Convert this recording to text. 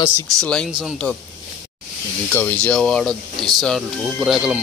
6 lines ఉంటుంది. ఇంకా విజయవాడ దిశ రూపురేఖలు.